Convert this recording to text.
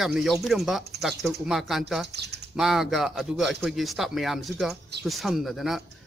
ꯌꯥꯝꯅ ꯌꯥꯎꯕꯤꯔꯝꯕ ꯗꯥꯛꯇꯔ ꯎꯃꯥꯀꯥꯟꯇ ꯃꯥꯒ ꯑꯗꯨꯒ ꯑꯩꯈꯣꯏꯒꯤ ꯁ꯭ꯇꯥꯐ ꯃꯌꯥꯝꯁꯤꯒ ꯈꯨꯠꯁꯝꯅꯗꯅ꯫